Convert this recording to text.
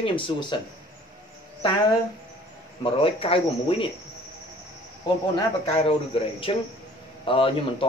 ខ្ញុំសួរសិនតើ196នេះបងប្អូនណាបកែរោឬការ៉េអញ្ចឹងខ្ញុំមិនត។